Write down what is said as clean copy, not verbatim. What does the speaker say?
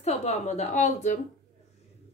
Tabağıma da aldım.